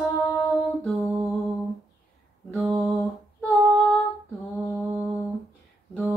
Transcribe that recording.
Sol, Do, Do, Do, Do, Do.